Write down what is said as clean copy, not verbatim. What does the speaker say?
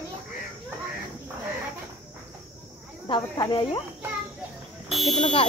दावत खाने आई है। कितना का?